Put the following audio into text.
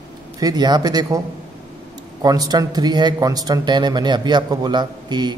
फिर यहाँ पे देखो कांस्टेंट 3 है, कांस्टेंट 10 है। मैंने अभी आपको बोला कि